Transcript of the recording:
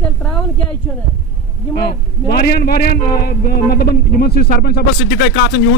تیٚلہِ ترٛاوان کیٛازِ چھِنہٕ یِم؟ واریاہن، مطلب، یِمن سۭتۍ سرپنچ صٲبس سۭتۍ تہِ گٔے کتھ، یِہُنٛد۔